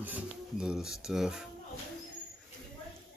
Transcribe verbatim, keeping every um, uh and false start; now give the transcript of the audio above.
Little stuff.